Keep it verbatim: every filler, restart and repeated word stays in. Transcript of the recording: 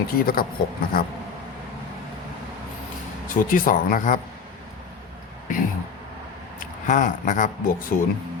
ที่เท่ากับ หก นะครับ สูตรที่ สอง นะครับ ห้า นะครับ บวก ศูนย์